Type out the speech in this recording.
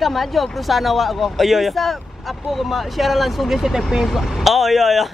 Rekam ajo perusahaan awak ko. Oh, iyo, iyo. Bisa apo ko, Mak, siaran langsung di SCTV ko. Oh, iyo, iyo.